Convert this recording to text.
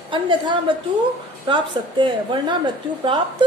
अन्यथा मृत्यु प्राप्त सकते हैं, वरना मृत्यु प्राप्त।